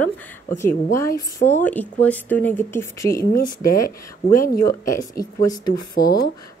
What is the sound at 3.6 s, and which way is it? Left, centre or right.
Speech, left.